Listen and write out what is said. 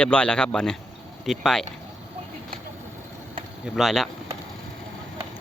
รียบร้อยแล้วครับบัดนี้ติดป้าย เรียบร้อยแล้ว